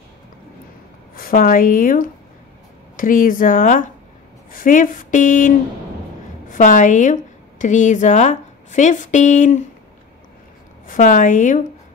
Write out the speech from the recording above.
5 3 za 15, 5 3 za 15, 5.